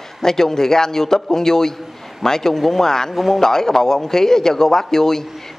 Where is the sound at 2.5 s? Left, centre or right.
Centre.